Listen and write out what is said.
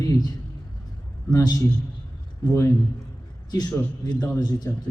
Наші воїни, ті, що віддали життя.